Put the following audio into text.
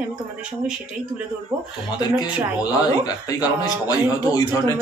আমি তোমাদের সঙ্গে সেটাই তুলে ধরবো। তোমাদেরকে বলা এই একটাই কারণে, সবাই হয়তো ওই ধরনের।